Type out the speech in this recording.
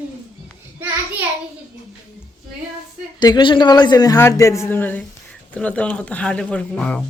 ডেকোরেশনটা ভালো হয়েছে, হার্ট দিয়ে দিছি তোমরা। তোমরা তো আমার কত হার্টে পড়বো।